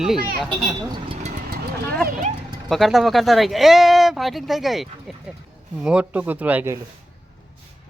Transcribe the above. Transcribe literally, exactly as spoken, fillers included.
પકડતા પકડતા રહી ગયા. એ ફાઇટિંગ થઈ ગઈ. મોટું કૂતરું આવી ગયેલું.